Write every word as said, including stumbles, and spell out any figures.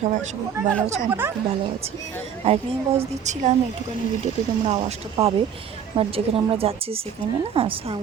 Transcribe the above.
সবাই আশা করি খুব ভালো আছো, আমি খুব ভালো আছি। আর এখানে আমি ভয়েস দিচ্ছিলাম, একটুখানি ভিডিওতে তোমরা আওয়াজটা পাবে, বাট যেখানে আমরা যাচ্ছি সেখানে না সাউন্ড।